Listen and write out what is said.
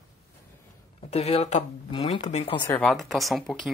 A TV ela tá muito bem conservada, tá só um pouquinho.